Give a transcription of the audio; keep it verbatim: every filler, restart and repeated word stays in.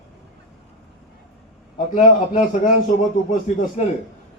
आपल्या आपल्या सगळ्यांसोबत उपस्थित असलेले.